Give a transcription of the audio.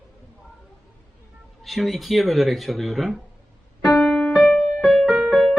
Şimdi ikiye bölerek çalıyorum.